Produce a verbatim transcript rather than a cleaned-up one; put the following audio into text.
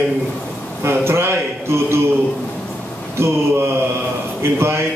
Uh, try to do to uh, invite.